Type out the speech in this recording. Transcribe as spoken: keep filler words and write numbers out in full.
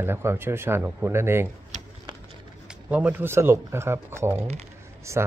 และความเชี่ยวชาญของคุณนั่นเอง เรามาดูสรุปนะครับของ